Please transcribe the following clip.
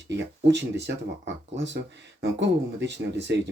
І я учень 10 А класу наукового медичного ліцею.